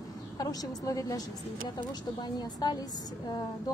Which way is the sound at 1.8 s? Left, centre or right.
Left.